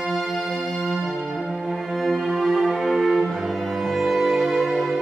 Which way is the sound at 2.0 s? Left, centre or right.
Centre.